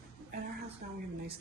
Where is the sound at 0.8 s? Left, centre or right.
Right.